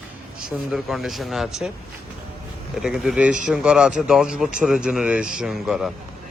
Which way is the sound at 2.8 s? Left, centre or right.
Centre.